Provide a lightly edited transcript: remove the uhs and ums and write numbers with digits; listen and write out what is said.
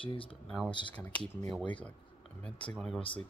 But now it's just kind of keeping me awake. Like, I mentally want to go to sleep.